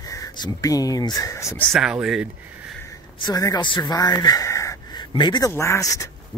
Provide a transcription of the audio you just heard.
Some beans, some salad. So I think I'll survive maybe the last.